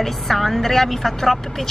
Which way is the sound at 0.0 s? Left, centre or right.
Centre.